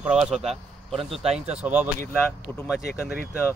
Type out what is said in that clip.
प्रवास होता, परंतु ताईंचा स्वभाव बघितला, कुटुंबाचे एकंदरीत.